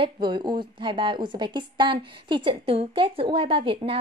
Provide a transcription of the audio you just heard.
Với U23 Uzbekistan thì trận tứ kết giữa U23 Việt Nam.